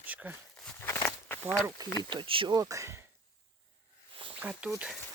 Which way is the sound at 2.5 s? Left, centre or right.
Right.